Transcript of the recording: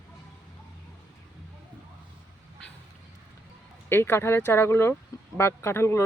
এই কাঁঠালের চারাগুলো বা কাঁঠালগুলো।